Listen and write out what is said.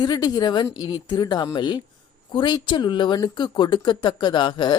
திருடுகிறவன் இனி திருடாமல் குறைச்சல் உள்ளவனுக்கு கொடுக்கத்தக்கதாக.